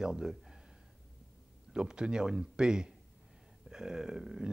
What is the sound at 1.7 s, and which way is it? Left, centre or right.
Speech, centre.